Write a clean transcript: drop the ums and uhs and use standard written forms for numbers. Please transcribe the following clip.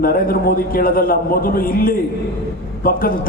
ನರೇಂದ್ರ ಮೋದಿ ಕೇಳೋದಲ್ಲ, ಮೊದಲು ಇಲ್ಲಿ ಪಕ್ಕದ.